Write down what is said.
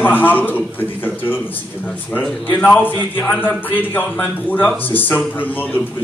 Les autres prédicateurs ainsi que mon frère, Genau wie die anderen Prediger und mein Bruder. C'est simplement de